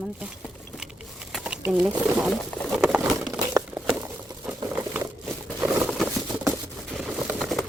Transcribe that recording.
Man to. Stainless na ano.